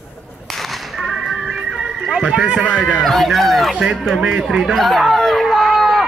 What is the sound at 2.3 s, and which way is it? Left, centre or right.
Speech, centre.